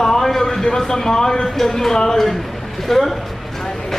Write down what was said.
ഒരു ദിവസം 1500 ആളെ വരുന്നു. എത്ര?